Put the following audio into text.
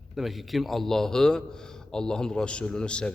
Demek ki kim Allah'ı, Allah'ın Resulünü sever.